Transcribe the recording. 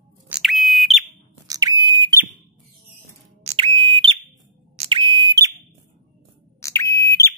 (no speech)